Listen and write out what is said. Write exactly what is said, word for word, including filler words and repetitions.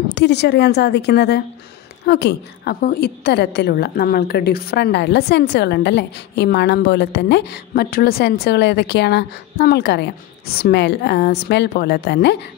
തിരിച്ചറിയാൻ സാധിക്കുന്നത്. ഓക്കെ, അപ്പോൾ ഇത്തരത്തിലുള്ള നമ്മൾക്ക് ഡിഫറെന്റ് ആയിട്ടുള്ള സെൻസുകളുണ്ടല്ലേ. ഈ മണം പോലെ തന്നെ മറ്റുള്ള സെൻസുകൾ ഏതൊക്കെയാണ് നമ്മൾക്കറിയാം. സ്മെൽ സ്മെൽ പോലെ തന്നെ.